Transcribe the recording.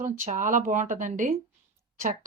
చాలా బాగుంటుందండి.